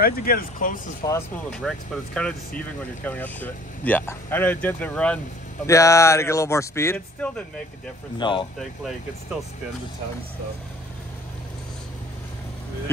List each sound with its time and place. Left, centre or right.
0.0 s speech: left
1.0 s speech: centre